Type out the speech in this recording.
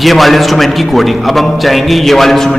ये वाले इंस्ट्रूमेंट की कोडिंग। अब हम चाहेंगे ये वाले इंस्ट्रूमेंट।